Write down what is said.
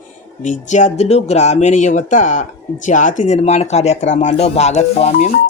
విద్యార్థులు, గ్రామీణ యువత జాతి నిర్మాణ కార్యక్రమాల్లో భాగస్వామ్యం.